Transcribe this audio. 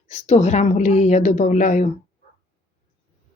100 грам олії я додаю.